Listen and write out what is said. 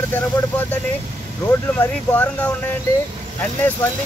తిరగబడిపోద్దని రోడ్లు మరీ ఘోరంగా ఉన్నాయండి. అన్నీ స్పందించి.